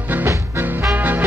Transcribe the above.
(no speech)